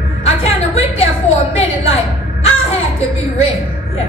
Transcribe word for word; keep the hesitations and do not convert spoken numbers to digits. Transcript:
I kind of went there for a minute like, I had to be ready. Yeah.